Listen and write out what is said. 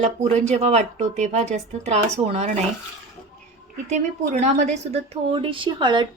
पुरण जेव्हा वाटतो तेव्हा जास्त त्रास होणार नाही. इथे मी पुरणामध्ये सुद्धा थोडीशी हळद.